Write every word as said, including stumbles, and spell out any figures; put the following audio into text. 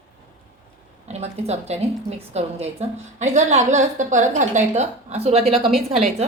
आणि मग ते चमच्याने मिक्स करून घ्यायचं. आणि जर लागलंच तर परत घालता येतं, सुरुवातीला कमीच घालायचं.